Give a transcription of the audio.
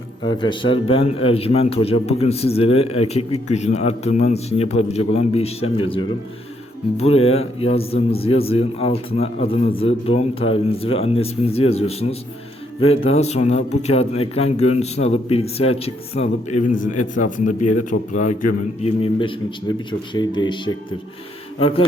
Arkadaşlar, ben Ercüment Hoca. Bugün sizlere erkeklik gücünü arttırmanız için yapılabilecek olan bir işlem yazıyorum. Buraya yazdığımız yazının altına adınızı, doğum tarihinizi ve anne isminizi yazıyorsunuz. Ve daha sonra bu kağıdın ekran görüntüsünü alıp bilgisayar çıktısını alıp evinizin etrafında bir yere toprağa gömün. 20-25 gün içinde birçok şey değişecektir. Arkadaşlar.